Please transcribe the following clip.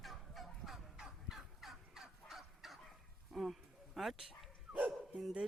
О, ач, індиль.